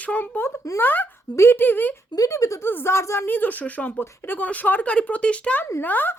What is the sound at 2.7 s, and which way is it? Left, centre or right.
Speech, left.